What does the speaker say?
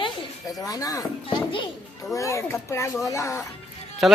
रिजवाना, हाँ जी। तुम्हें कपड़ा धोला। चलो।